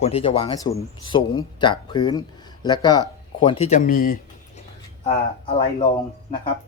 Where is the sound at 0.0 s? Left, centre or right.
Left.